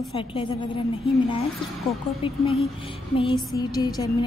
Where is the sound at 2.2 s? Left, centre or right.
Centre.